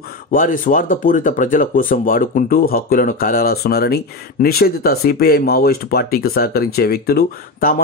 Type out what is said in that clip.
వారి స్వార్థపూరిత ప్రజల కోసం వాడుకుంటూ హక్కులను కాలరాస్తున్నారని, నిషేధిత సిపిఐ మావోయిస్టు పార్టీకి సహకరించే వ్యక్తులు తాము.